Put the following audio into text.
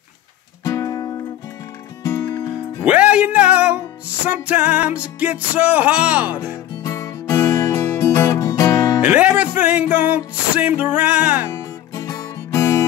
Well, you know, sometimes it gets so hard and everything don't seem to rhyme.